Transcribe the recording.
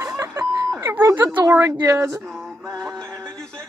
You broke the door again. What the hell did you say?